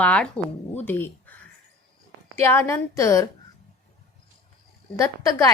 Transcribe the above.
वाढ होऊ दे. त्यानंतर दत्त.